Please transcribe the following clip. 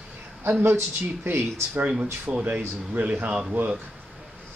And MotoGP, it's very much 4 days of really hard work.